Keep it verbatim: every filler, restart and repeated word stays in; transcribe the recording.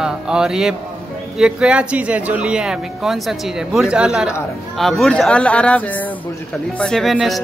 और ये ये क्या चीज़ है जो लिए हैं अभी, कौन सा चीज़ है? बुर्ज अल अरब, बुर्ज अल अरब Burj Khalifa seven.